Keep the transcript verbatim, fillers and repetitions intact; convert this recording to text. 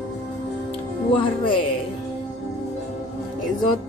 Buah rare. Exotic.